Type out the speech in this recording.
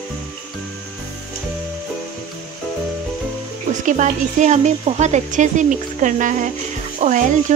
उसके बाद इसे हमें बहुत अच्छे से मिक्स करना है। ऑयल जो